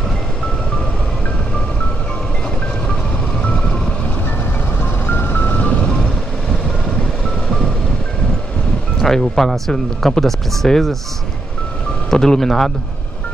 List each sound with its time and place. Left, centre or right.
5.0 s music: left
9.0 s speech: centre
12.1 s speech: centre